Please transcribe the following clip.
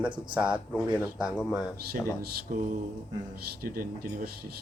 นักศึกษาโรงเรียนต่างๆก็มาตลอด Children school, student, university.